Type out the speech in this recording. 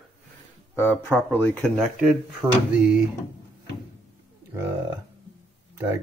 Properly connected per the diagram.